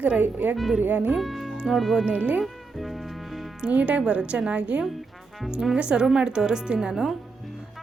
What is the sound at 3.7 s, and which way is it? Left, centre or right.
A woman's voice, right.